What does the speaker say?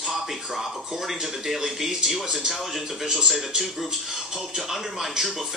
Poppy crop. According to the Daily Beast, U.S. intelligence officials say the two groups hope to undermine troop.